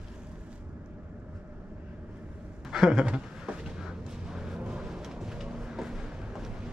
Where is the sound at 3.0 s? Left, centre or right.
Right.